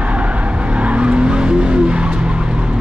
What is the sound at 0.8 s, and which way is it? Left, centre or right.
Vehicle, right.